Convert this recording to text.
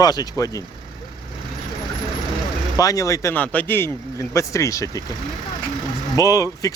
Фуражечку одінь. Пані лейтенант, одінь, блін, бистріше тільки. Бо фіксує.